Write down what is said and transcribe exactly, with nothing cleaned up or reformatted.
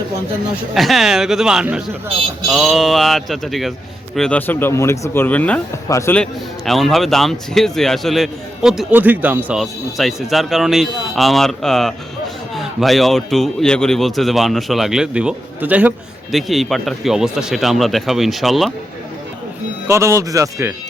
পঞ্চান্নশো। হ্যাঁ, কত? বাহান্নশো। ও আচ্ছা আচ্ছা, ঠিক আছে। প্রিয় দর্শক, ড- মনে কিছু করবেন না, আসলে এমনভাবে দাম চেয়েছে, আসলে অতি অধিক দাম চাওয়া চাইছে, যার কারণেই আমার আহ, ভাই একটু ইয়ে করে বলছে যে বাহান্নশো লাগলে দিব। তো যাই হোক, দেখি এই পাটটার কি অবস্থা, সেটা আমরা দেখাবো ইনশাল্লাহ। কত বলতেছে আজকে?